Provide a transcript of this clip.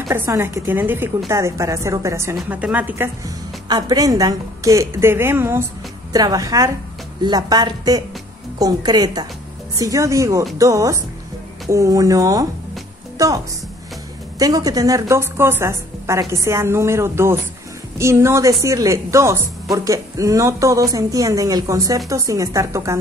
Personas que tienen dificultades para hacer operaciones matemáticas aprendan que debemos trabajar la parte concreta. Si yo digo 2, 1, 2, tengo que tener dos cosas para que sea número 2 y no decirle 2, porque no todos entienden el concepto sin estar tocando.